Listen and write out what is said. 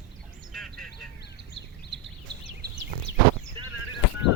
சரி சரி சரி. சரி, எடுக்கிறேண்ணா.